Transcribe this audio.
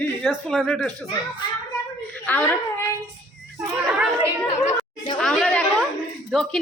Esplanade station. আমরা দেখো দক্ষিণ।